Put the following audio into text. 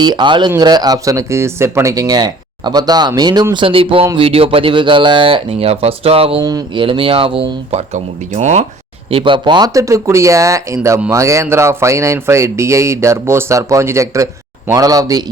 ஆளுங்கிற ஆப்ஷனுக்கு செட் பண்ணிக்கோங்க. அப்போ தான் மீண்டும் சந்திப்போம் வீடியோ பதிவுகளை நீங்கள் ஃபஸ்ட்டாகவும் எளிமையாகவும் பார்க்க முடியும். இப்போ பார்த்துட்டு இருக்கக்கூடிய இந்த Mahindra 595 DI turbo Sarpanch tractor model of the